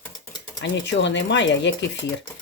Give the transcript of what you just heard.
А нічого немає, є кефір.